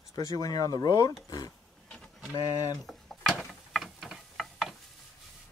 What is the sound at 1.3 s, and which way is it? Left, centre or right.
Speech, left.